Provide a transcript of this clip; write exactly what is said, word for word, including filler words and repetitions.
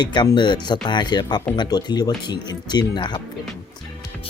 กำเนิดสไตล์ศิลปะป้องกันตัวที่เรียกว่า King Engine นะครับผม ส